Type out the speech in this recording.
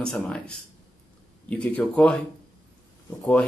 Mais. E o que que ocorre? Ocorre